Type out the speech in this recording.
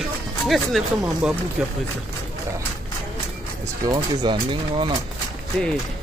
Ngai sina biso mambo ya buku ya président. Espérons que ezala ndenge wana. Te.